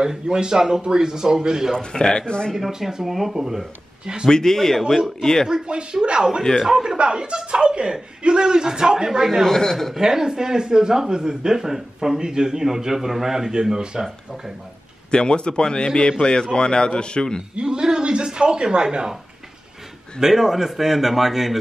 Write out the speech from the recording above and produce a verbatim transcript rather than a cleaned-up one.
You ain't shot no threes this whole video. Facts. I ain't get no chance to warm up over there. Yes, we did. We, yeah. Three point shootout. What are yeah. you talking about? You're just talking. You literally just talking right now. Having standing still jumpers is different from me just, you know, dribbling around and getting those shots. Okay, man. Then what's the point of the N B A players going out just shooting? You literally just talking right now. They don't understand that my game is.